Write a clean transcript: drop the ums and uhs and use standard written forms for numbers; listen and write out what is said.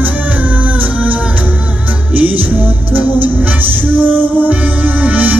잊었던 추억이.